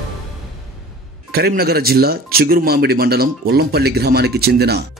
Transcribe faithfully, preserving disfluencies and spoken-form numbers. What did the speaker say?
కరీంనగర్ జిల్లా చిగురుమామిడి మండలం ఉల్లంపల్లి గ్రామానికి చెందిన.